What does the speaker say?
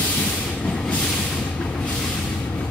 (no speech)